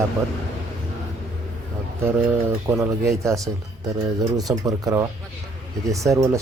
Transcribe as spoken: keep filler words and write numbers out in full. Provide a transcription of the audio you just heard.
आपण. तर कोणाला घ्यायचं असेल तर जरूर संपर्क करावा. इथे सर्व.